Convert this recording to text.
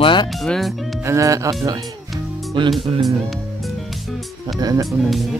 Kuning kuning. Anak kuning.